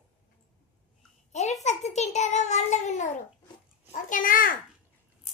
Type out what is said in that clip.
ఎవరు ఫస్ట్ తింటారో వాళ్ళు విన్నారు, ఓకేనా?